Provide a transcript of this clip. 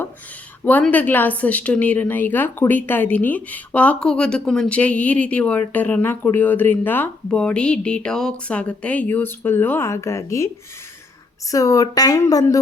ಒಂದು ಗ್ಲಾಸಷ್ಟು ನೀರನ್ನು ಈಗ ಕುಡಿತಾ ಇದ್ದೀನಿ. ವಾಕ್ ಹೋಗೋದಕ್ಕೂ ಮುಂಚೆ ಈ ರೀತಿ ವಾಟರನ್ನು ಕುಡಿಯೋದ್ರಿಂದ ಬಾಡಿ ಡಿಟಾಕ್ಸ್ ಆಗುತ್ತೆ, ಯೂಸ್ಫುಲ್ಲು. ಹಾಗಾಗಿ ಸೊ ಟೈಮ್ ಬಂದು.